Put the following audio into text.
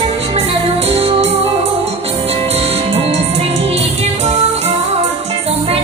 មិនรู้ មនុស្សស្រីទាំងបងអូនសូម។